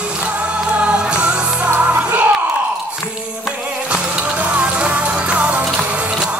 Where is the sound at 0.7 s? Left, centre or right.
Right.